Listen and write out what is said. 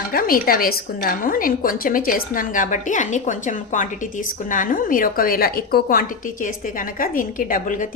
ఇంకా మిగతా వేసుకుందాము. నేను కొంచెమే చేస్తున్నాను కాబట్టి అన్నీ కొంచెం క్వాంటిటీ తీసుకున్నాను. మీరు ఒకవేళ ఎక్కువ క్వాంటిటీ చేస్తే కనుక దీనికి డబుల్గా.